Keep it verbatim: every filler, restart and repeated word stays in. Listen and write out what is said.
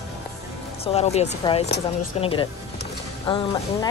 So that'll be a surprise because I'm just gonna get it. Um, next.